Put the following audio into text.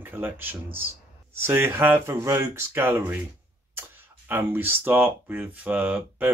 Collections. So you have a rogues gallery, and we start with